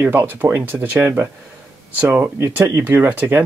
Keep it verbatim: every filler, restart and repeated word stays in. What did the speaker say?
You're about to put into the chamber. So you take your burette again.